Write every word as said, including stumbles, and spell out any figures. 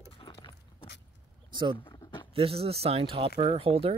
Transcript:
So this is a sign topper holder.